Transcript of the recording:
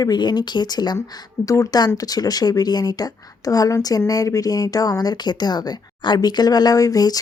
বিরিয়ানি খেয়েছিলাম, দুর্দান্ত ছিল সেই বিরিয়ানিটা। তো ভাবলাম চেন্নাইয়ের বিরিয়ানিটাও আমাদের খেতে হবে। আর বিকেলবেলা ওই ভেজ।